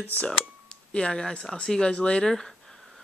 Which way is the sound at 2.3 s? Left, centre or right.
Centre.